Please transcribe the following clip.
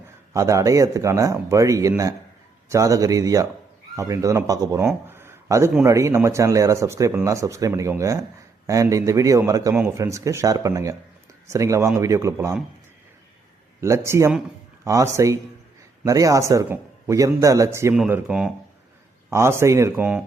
அதை அடையிறதுக்கான வழி என்ன ஜாதக ரீதியாக அப்படின்றத நம்ம பார்க்க போகிறோம். அதுக்கு முன்னாடி நம்ம சேனலை யாராவது சப்ஸ்கிரைப் பண்ணலாம், சப்ஸ்கிரைப் பண்ணிக்கோங்க. அண்ட் இந்த வீடியோவை மறக்காமல் உங்கள் ஃப்ரெண்ட்ஸ்க்கு ஷேர் பண்ணுங்கள். சரிங்களா? வாங்க வீடியோக்குள்ளே போகலாம். லட்சியம், ஆசை, நிறைய ஆசை இருக்கும். உயர்ந்த லட்சியம்னு ஒன்று இருக்கும், ஆசைன்னு இருக்கும்.